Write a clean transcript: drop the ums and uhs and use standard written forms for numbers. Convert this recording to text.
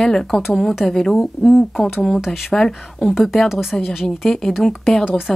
Quand on monte à vélo ou quand on monte à cheval, on peut perdre sa virginité et donc perdre sa